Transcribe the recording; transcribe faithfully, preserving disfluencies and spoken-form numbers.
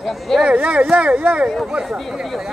Llegue, llegue, llegue, llegue, con fuerza.